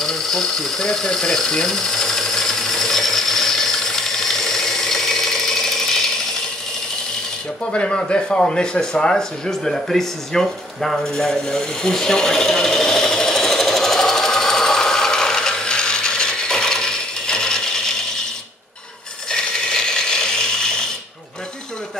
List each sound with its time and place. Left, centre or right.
0.0 s tools: centre
7.7 s a sound: centre
19.3 s ratchet: centre